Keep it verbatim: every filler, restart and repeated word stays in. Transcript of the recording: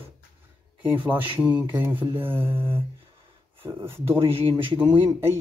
كاين في la Chine، كاين في في ال d'origine، ماشي المهم اي.